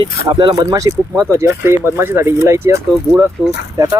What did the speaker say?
आपल्याला मधमाशी खूप महत्त्वाची असते. मधमाशीसाठी इलायची असतो, गुळ असतो, त्याचा.